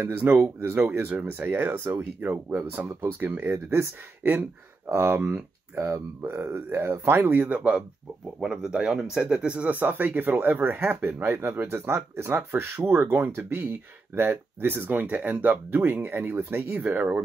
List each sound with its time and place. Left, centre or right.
0.0 s speech: right
8.4 s speech: centre
9.7 s speech: right
16.7 s speech: right